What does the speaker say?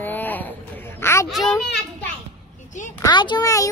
आज मैं।